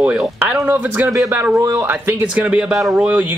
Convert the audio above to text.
Royal. I don't know if it's going to be a Battle Royal. I think it's going to be a Battle Royal. You